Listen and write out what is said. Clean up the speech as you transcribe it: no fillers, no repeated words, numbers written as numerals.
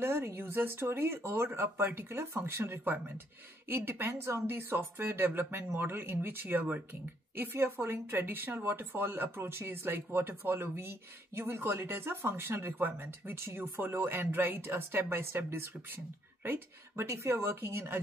User story or a particular functional requirement. It depends on the software development model in which you are working. If you are following traditional waterfall approaches like waterfall or V, you will call it as a functional requirement, which you follow and write a step-by-step description, right? But if you are working in